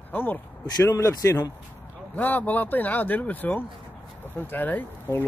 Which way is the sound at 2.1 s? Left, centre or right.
Left.